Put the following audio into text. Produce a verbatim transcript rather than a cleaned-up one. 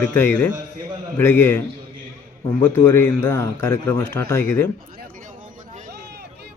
ನಡೀತಾ ಇದೆ. ಬೆಳಗ್ಗೆ ಒಂಬತ್ತುವರೆಯಿಂದ ಕಾರ್ಯಕ್ರಮ ಸ್ಟಾರ್ಟ್ ಆಗಿದೆ.